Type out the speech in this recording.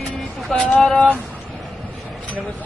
Tukaram.